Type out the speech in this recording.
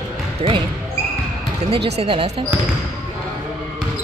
3. Didn't they just say that last time?